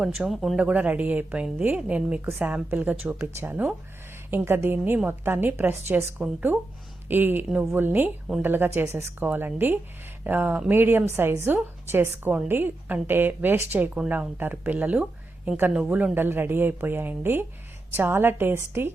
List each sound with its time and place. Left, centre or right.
0.0 s speech: centre
0.5 s a woman's voice: right
16.1 s a woman's voice: right